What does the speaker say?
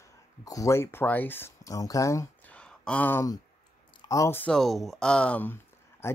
Great price, okay? Also, I